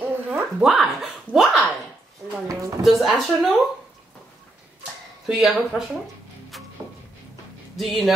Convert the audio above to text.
Why? Why? I don't know. Does Asher know who you have a crush on? Do you know?